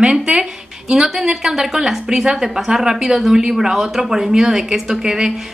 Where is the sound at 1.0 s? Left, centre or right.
Centre.